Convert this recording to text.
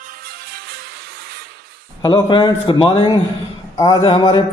Hello friends, good morning. आज है हमारे।